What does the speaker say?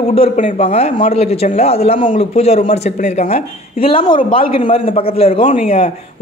Would work பண்ணியிருப்பாங்க modular கிச்சனில். அது இல்லாமல் உங்களுக்கு பூஜா ரூம் மாதிரி செட் பண்ணியிருக்காங்க. இது இல்லாமல் ஒரு பால்கனி மாதிரி இந்த பக்கத்தில் இருக்கும். நீங்கள்.